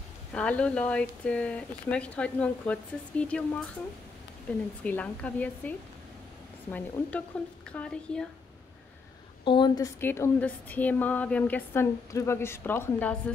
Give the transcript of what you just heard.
Hallo Leute, ich möchte heute nur ein kurzes Video machen. Ich bin in Sri Lanka, wie ihr seht. Das ist meine Unterkunft gerade hier. Und es geht um das Thema, wir haben gestern drüber gesprochen, dass